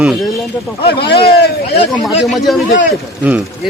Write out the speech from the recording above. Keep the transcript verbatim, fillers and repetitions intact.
Rail লাইনটা টপকাতে গিয়ে এরকম মাঝে মাঝে আমি দেখতে পাই। হুম।